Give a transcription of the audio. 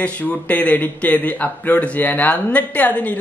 Shoot ചെയ്ത് edit ചെയ്ത് upload ചെയ്യാൻ. എന്നിട്ട് അതിന്.